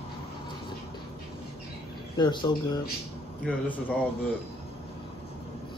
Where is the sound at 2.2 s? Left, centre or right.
Centre.